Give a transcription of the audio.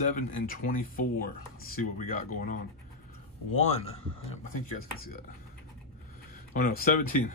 7 and 24. Let's see what we got going on. 1. I think you guys can see that. Oh no, 17.